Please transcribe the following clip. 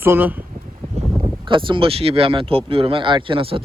Sonu Kasım başı gibi hemen topluyorum. Ben erken hasat.